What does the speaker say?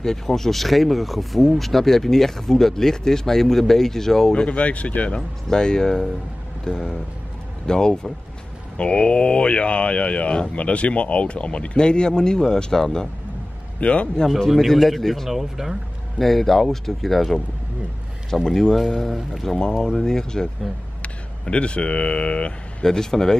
Je hebt gewoon zo'n schemerig gevoel, snap je? Heb je niet echt het gevoel dat het licht is, maar je moet een beetje zo... Welke wijk zit jij dan? Bij de Hoven. Oh ja. Maar dat is helemaal oud allemaal die Nee, die helemaal nieuw staan daar. Ja? Ja, met die ledlicht. Van de Hoven daar? Nee, het oude stukje daar zo. Het is allemaal nieuw, hebben ze allemaal er neergezet. Ja. En dit is... Ja, dit is van de week.